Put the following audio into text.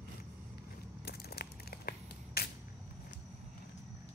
(no speech)